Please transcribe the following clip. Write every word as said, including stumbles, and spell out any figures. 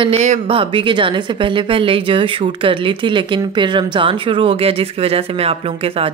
मैंने भाभी के जाने से पहले पहले ही जो शूट कर ली थी, लेकिन फिर रमज़ान शुरू हो गया, जिसकी वजह से मैं आप लोगों के साथ।